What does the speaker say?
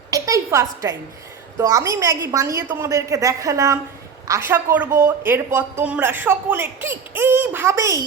এটাই first time. তো আমি ম্যাগি বানিয়ে তোমাদেরকে দেখালাম। আশা করব এরপর তোমরা সকলে ঠিক এইভাবেই।